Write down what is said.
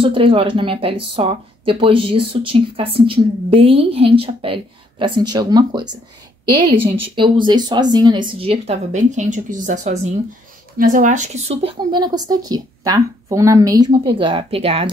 Ou 3 horas na minha pele só. Depois disso, tinha que ficar sentindo bem rente a pele pra sentir alguma coisa. Ele, gente, eu usei sozinho nesse dia, porque tava bem quente, eu quis usar sozinho. Mas eu acho que super combina com esse daqui, tá? Vão na mesma pegada.